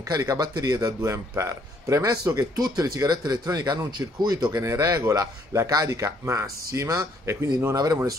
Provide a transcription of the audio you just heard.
Caricabatterie da 2 A. Premesso che tutte le sigarette elettroniche hanno un circuito che ne regola la carica massima e quindi non avremo nessun